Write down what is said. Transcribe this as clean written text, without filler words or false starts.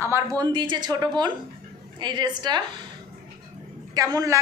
আমার বোন দিয়েছে, ছোট বোন, এই ড্রেসটা কেমন।